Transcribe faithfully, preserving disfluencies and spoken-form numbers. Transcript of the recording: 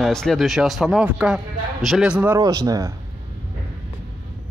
Следующая остановка — Железнодорожная.